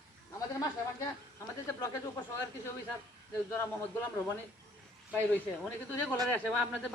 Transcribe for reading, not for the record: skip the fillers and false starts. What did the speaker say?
আমাদের মাসে মাসে আমাদের যে ব্লকের উপসহকারী কৃষি অফিসার যে জনাব মোহাম্মদ গোলাম রবানি ভাই রয়েছে, উনি কিন্তু রেগুলারে আসে এবং আপনাদের।